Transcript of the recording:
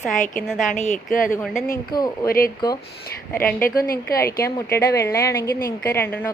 സഹായിക്കുന്നതാണ് എഗ്ഗ്. അതുകൊണ്ട് നിങ്ങൾക്ക് ഒരു എഗ്ഗോ രണ്ട് എഗ്ഗോ നിങ്ങൾക്ക് കഴിക്കാം. മുട്ടയുടെ വെള്ളയാണെങ്കിൽ നിങ്ങൾക്ക് രണ്ടെണ്ണം.